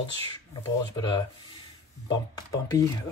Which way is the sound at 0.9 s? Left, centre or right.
Centre.